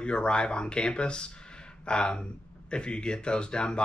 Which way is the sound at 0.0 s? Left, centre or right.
Left.